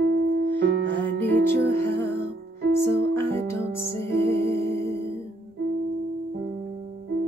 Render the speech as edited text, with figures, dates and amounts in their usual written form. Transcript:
I need your help so I don't sin.